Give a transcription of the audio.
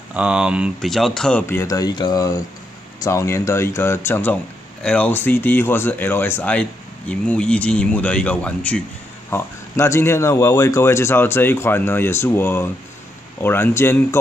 比较特别的一个早年的一个像这种 LCD 或是 LSI 萤幕液晶萤幕的一个玩具。好，那今天呢，我要为各位介绍这一款呢，也是我偶然间购。